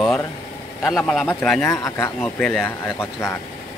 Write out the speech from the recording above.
Kan lama-lama jalannya agak ngobel ya, ada koclak.